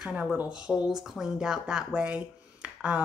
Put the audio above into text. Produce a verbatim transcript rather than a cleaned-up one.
Kind of little holes cleaned out that way. Um,